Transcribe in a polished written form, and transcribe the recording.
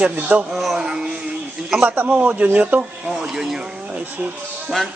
Dito. Oo, nang Ang bata mo, junior to. Oo, junior. I see. One.